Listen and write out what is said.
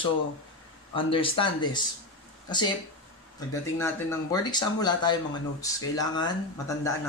Understand this. Kasi, pagdating natin ng board exam, wala tayong mga notes. Kailangan matandaan.